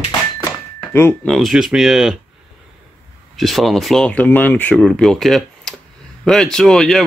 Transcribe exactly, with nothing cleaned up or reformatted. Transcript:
Oh, that was just me, uh, just fell on the floor. Never mind, I'm sure it'll be okay. Right, so yeah.